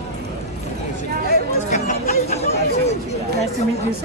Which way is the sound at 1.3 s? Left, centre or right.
Left.